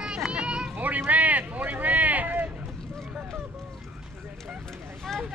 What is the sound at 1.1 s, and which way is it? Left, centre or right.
Speech, right.